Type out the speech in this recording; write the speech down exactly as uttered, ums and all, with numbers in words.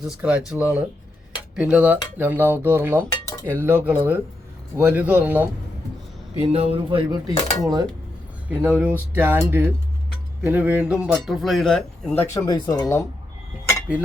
സ്ക്രാച്ചുള്ളതാണ്. പിന്നെ ദാ രണ്ടാമത്തെ ഒരെണ്ണം യെല്ലോ കളറ്, വലുതൊരെണ്ണം. പിന്നെ ഒരു ഫൈബർ ടീസ്പൂണ്, പിന്നെ ഒരു സ്റ്റാൻഡ്, പിന്നെ വീണ്ടും ബട്ടർഫ്ലൈയുടെ ഇൻഡക്ഷൻ ബേസ് ഒരെണ്ണം. പിന്നെ.